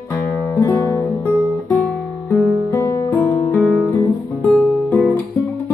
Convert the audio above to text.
(no speech)